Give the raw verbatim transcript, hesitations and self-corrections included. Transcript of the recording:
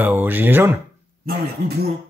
Aux gilets jaunes? Non, les ronds-points.